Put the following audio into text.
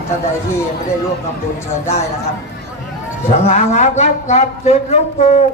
ท่านใดที่ไม่ได้ร่วมทำบุญเชิญได้นะครับ สง่างามครับกับศิษย์หลวงปู่